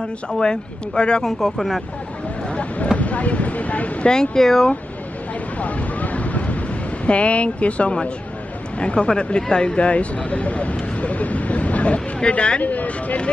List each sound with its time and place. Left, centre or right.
0.4 s speech: left
1.2 s speech: centre
3.0 s a sound: left
4.1 s speech: centre
5.6 s vehicle: left
7.1 s speech: left
12.6 s speech: left